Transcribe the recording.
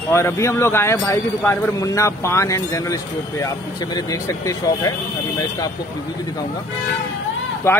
और अभी हम लोग आए हैं भाई की दुकान पर, मुन्ना पान and general store पे। आप पीछे मेरे देख सकते हैं शॉप है। अभी मैं इसका आपको प्रीव्यू भी दिखाऊंगा। तो आज।